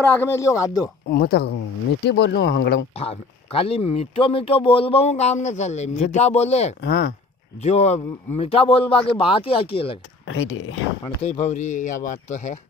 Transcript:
राख मेलियो आधो। मैं तो मीठी बोलूं हंगड़ू। हाँ, खाली मीठो मीठो बोलबा हूँ काम न चले, मीठा बोले। हाँ। जो मीठा बोलबा की बात ही आकी अलग। अरे। पण तो ही भंवरी, या बात तो है।